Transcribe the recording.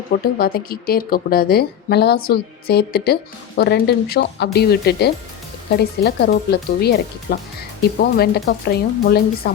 போட்டு வதக்கிக்கிட்டே இருக்கக்கூடாது. மிளகாத்தூள் சேர்த்துட்டு ஒரு 2 நிமிஷம் அப்படியே விட்டுட்டு கடைசியில் கருவேப்பிலை தூவி இறக்கிக்கலாம். இப்போது வெண்டைக்காய் ஃப்ரையும் முள்ளங்கி.